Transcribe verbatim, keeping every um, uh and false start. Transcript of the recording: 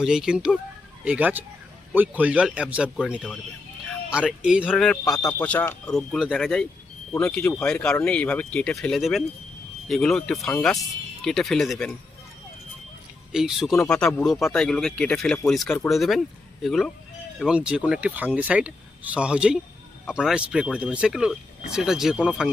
সহজেই কিন্তু এই গাছ ওই খোল জল অ্যাবজর্ব করে নিতে পারবে। আর এই ধরনের পাতা পচা রোগগুলো দেখা যায়, কোনো কিছু ভয়ের কারণে এইভাবে কেটে ফেলে দেবেন। এগুলো একটি ফাঙ্গাস, কেটে ফেলে দেবেন। এই শুকনো পাতা, বুড়ো পাতা এগুলোকে কেটে ফেলে পরিষ্কার করে দেবেন এগুলো, এবং যে কোনো একটি ফাঙ্গিসাইড সহজেই আপনারা স্প্রে করে দেবেন। সেগুলো সেটা যে কোনো ফাঙ্গি।